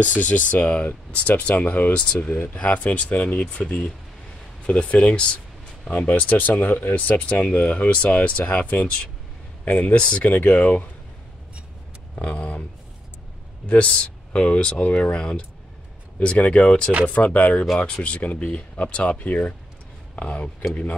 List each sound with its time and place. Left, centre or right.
0.0 s speech: left
2.5 s speech: left
4.6 s speech: left
12.2 s speech: left
13.7 s speech: left
17.1 s speech: left